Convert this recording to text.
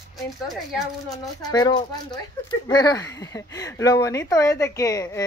Entonces ya uno no sabe cuándo es. Pero lo bonito es de que